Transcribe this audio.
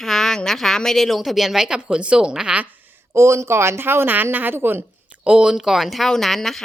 ทางนะคะ ไม่ได้ลงทะเบียนไว้กับขนส่งนะคะ โอนก่อนเท่านั้นนะคะ ทุกคนโอนก่อนเท่านั้นนะคะ